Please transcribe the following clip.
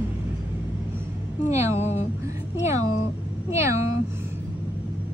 Meow, meow, meow.